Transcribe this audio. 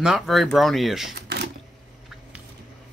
Not very brownie-ish.